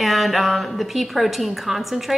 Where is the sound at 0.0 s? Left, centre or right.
Centre.